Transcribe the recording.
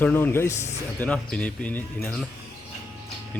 Afternoon guys, ito na, inano na.